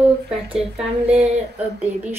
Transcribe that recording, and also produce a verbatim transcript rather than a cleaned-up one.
Friends and family, a baby.